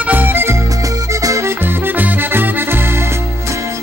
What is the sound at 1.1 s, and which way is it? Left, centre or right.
Music, right.